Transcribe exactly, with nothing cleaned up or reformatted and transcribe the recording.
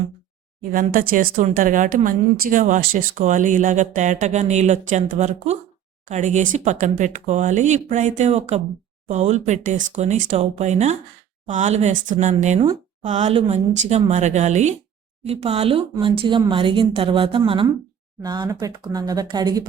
ఇదంతా చేస్తూ ఉంటారు కాబట్టి మంచిగా వాష్ చేసుకోవాలి. ఇలాగ తేటగా నీళ్ళు వచ్చేంత వరకు కడిగేసి పక్కన పెట్టుకోవాలి. ఇప్పుడైతే ఒక బౌల్ పెట్టేసుకొని స్టవ్ పైన పాలు వేస్తున్నాను నేను. పాలు మంచిగా మరగాలి. ఈ పాలు మంచిగా మరిగిన తర్వాత మనం నానపెట్టుకున్నాం కదా, కడిగి.